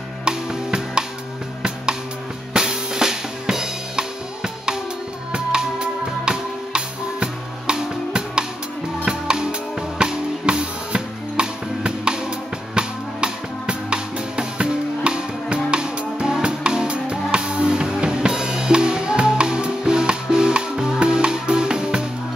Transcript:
(no speech)